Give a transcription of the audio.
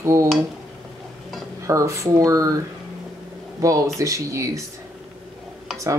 Equal her 4 bowls that she used. So I'm